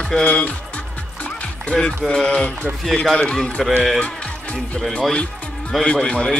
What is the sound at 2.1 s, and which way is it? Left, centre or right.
Speech, centre.